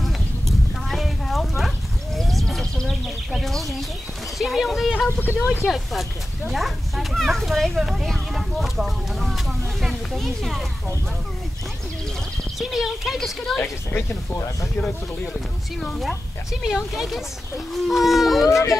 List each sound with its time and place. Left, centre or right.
0.0 s a sound: centre
4.4 s speech: centre
5.2 s speech: left
5.7 s speech: centre
12.5 s speech: centre
13.6 s speech: left
15.8 s speech: centre
18.5 s speech: left